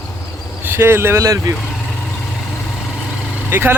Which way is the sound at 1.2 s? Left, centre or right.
Right.